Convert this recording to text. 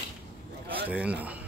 So, you know.